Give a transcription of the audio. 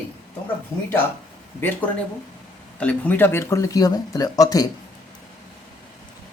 তো আমরা ভূমিটা বের করে নেব। তাহলে ভূমিটা বের করলে কি হবে? তাহলে অতএব।